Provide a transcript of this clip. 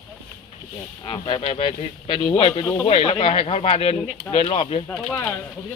ไปดูห้วยไปดูห้วยแล้วก็ให้เขาพาเดินเดินรอบดิ เพราะว่าผมจะ